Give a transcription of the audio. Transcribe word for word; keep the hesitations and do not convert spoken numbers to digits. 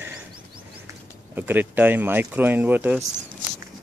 A grid tie micro inverters.